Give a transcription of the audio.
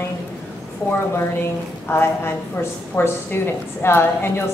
For learning and for students. And you'll